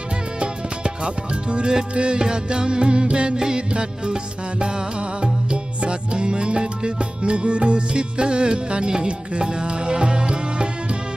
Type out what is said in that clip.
කප්තුරට යදම් බැඳි තටු සලා සක්මනට නුහුරු සිත තනි කළා.